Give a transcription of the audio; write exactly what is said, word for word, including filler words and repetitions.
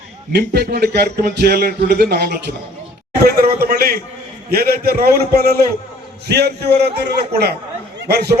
నింపేటువంటి కార్యక్రమం చేయాలనేటువంటిది నా ఆలోచన. అయిపోయిన తర్వాత మళ్ళీ ఏదైతే రావులపాలెంలో సిఆర్సి వారి ఆధ్వర్యంలో కూడా మరి.